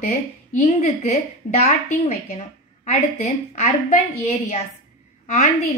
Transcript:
இங்குக்கு dotting வைக்கணும். அடுத்து urban areas on the.